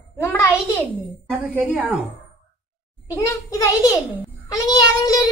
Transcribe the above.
നമ്മുടെ ഐലിയല്ലേ? അത് ശരിയാണോ? പിന്നെ ഇത് ഐലിയല്ലേ? അല്ലെങ്കിൽ ഏതെങ്കിലും ഒരു